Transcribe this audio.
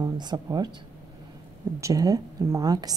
Support الجهة المعاكسة.